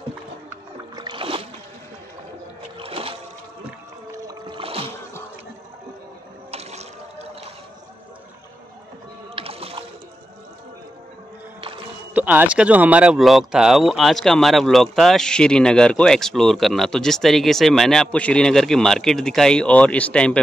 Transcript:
तो आज का जो हमारा व्लॉग था वो आज का हमारा व्लॉग था श्रीनगर को एक्सप्लोर करना। तो जिस तरीके से मैंने आपको श्रीनगर की मार्केट दिखाई और इस टाइम पे।